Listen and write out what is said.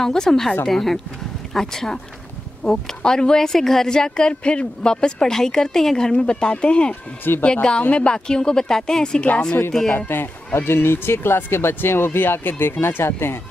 को संभालते हैं। अच्छा, ओके। और वो ऐसे घर जाकर फिर वापस पढ़ाई करते हैं या घर में बताते हैं? जी, या गांव में बाकियों को बताते हैं ऐसी क्लास होती है? बताते हैं। और जो नीचे क्लास के बच्चे हैं वो भी आके देखना चाहते हैं।